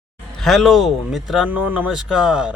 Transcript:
Hello मित्रांनो, नमस्कार.